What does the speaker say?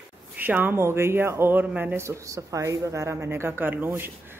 शाम हो गई है और मैंने सफाई वगैरह मैंने कहा कर लूँ।